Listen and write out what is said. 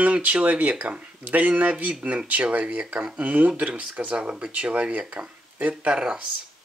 Человеком, дальновидным человеком, мудрым, сказала бы, человеком. Это раз.